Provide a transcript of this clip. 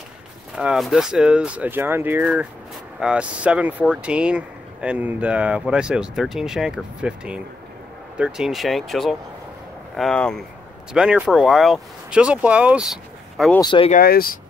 This is a John Deere 714, and what I say was 13 shank or 15? 13 shank chisel. It's been here for a while. Chisel plows, I will say, guys,